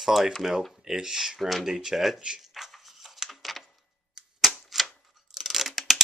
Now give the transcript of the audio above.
5 mil-ish round each edge.